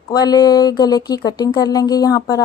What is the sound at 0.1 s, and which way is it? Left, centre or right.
A woman's voice, centre.